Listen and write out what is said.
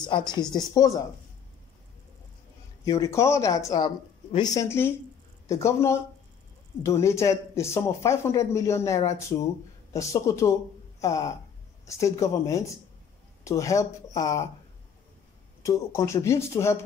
At his disposal. You recall that recently the governor donated the sum of 500 million naira to the Sokoto state government to help to contribute to help.